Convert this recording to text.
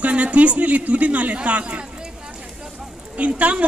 Ga natisnili tudi na letake. In ta.